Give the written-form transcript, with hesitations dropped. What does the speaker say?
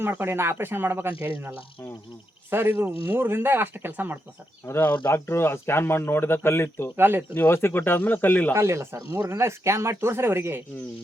ಮಾಡ್ಕೊಂಡು ನಾ ಆಪರೇಷನ್ ಮಾಡ್ಬೇಕಂತ ಹೇಳಿದ್ನಲ್ಲ ಹ್ಮ್ ಹ್ಮ್ ಸರ್, ಇದು 3 ದಿನದಾಗ ಅಷ್ಟು ಕೆಲಸ ಮಾಡ್ತದೆ ಸರ್. ಅಂದ್ರೆ ಅವ್ರ ಡಾಕ್ಟ್ರು ಸ್ಕ್ಯಾನ್ ಮಾಡಿ ನೋಡಿದಾಗ ಕಲ್ಲಿತ್ತು. ಕಲ್ಲಿತ್ತು. ನೀವು ಔಷಧಿ ಕೊಟ್ಟಾದ್ಮೇಲೆ ಕಲ್ಲಿಲ್ಲ. ಕಲ್ಲಿಲ್ಲ ಸರ್. 3 ದಿನದಾಗ ಸ್ಕ್ಯಾನ್ ಮಾಡಿ ತೋರಿಸ್ರಿ ಅವರಿಗೆ.